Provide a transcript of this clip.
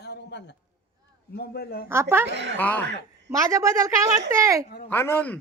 आपा, माझ्याबद्दल काय वाटतंय? आनंद.